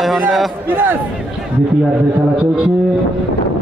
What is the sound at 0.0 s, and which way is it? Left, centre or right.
Speech, centre.